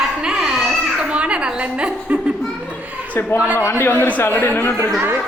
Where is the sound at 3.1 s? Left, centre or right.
Left.